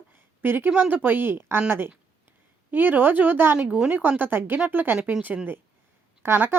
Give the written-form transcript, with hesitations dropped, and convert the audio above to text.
పిరికిమందు పొయ్యి అన్నది. ఈరోజు దాని గూని కొంత తగ్గినట్లు కనిపించింది. కనక.